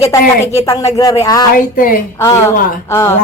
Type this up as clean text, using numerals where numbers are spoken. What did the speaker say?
Kita nakikitang nagre-react. Ay, te. Ah, Tingnan mo. ah.